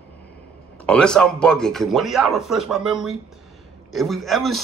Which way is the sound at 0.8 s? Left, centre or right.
Centre.